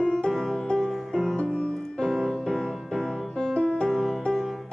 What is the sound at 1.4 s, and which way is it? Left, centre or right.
Music, left.